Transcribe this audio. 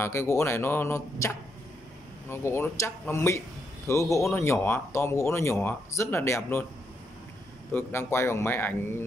Cái gỗ này nó chắc, nó gỗ nó chắc, nó mịn, thứ gỗ nó nhỏ, tom gỗ nó nhỏ, rất là đẹp luôn. Tôi đang quay bằng máy ảnh.